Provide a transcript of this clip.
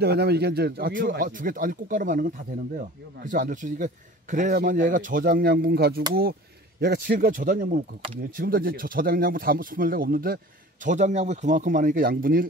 근데 왜냐면 이게 이제 두 개 아니 꽃가루 많은 건 다 되는데요. 그래서 안 될 수 있으니까 그래야만 얘가 저장양분 가지고 얘가 지금까지 저장양분 없거든요. 지금도 이제 저장양분 다 소멸되고 없는데 저장양분이 그만큼 많으니까 양분이.